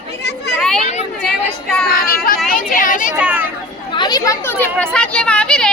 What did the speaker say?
Line વ્યવસ્થા, ભાવિ ભક્તો જે આવે છે, ભાવિ ભક્તો જે પ્રસાદ લેવા આવી રહ્યા.